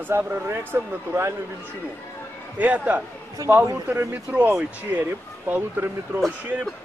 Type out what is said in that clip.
Тираннозавра Рекса в натуральную величину. Это полутораметровый череп.